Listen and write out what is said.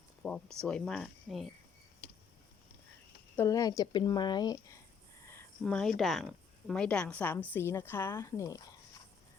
ฟอร์มสวยมากนี่ ต้นแรกจะเป็นไม้ด่าง ไม้ด่างสามสีนะคะนี่